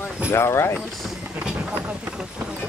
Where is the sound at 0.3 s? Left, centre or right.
Left.